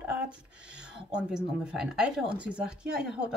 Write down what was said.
Arzt und wir sind ungefähr ein Alter und sie sagt, ja, Ihr Hautarzt.